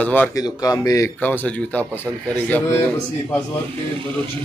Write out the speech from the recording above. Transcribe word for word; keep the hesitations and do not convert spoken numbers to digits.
बाजार की दुकान में कौन सा जूता पसंद करेंगे आप लोग? बस ये बाजार के बलोची।